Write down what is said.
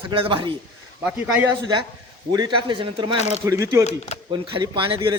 सगळ्यात भारी आहे. बाकी काही असू द्या, उडी टाकल्याच्या नंतर माझ्या मनात थोडी भीती होती, पण खाली पाण्यात गेले.